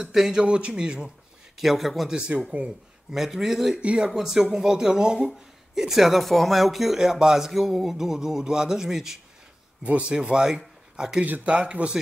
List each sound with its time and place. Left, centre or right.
0.0 s speech: centre
1.6 s speech: centre
2.1 s speech: right
3.1 s speech: centre
3.8 s speech: centre
9.8 s speech: right